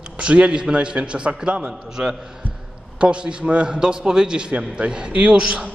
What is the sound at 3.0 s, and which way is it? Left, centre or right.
A man's voice, right.